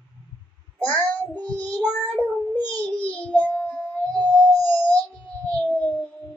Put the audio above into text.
കാതിലാടും മിഴിയാളെ.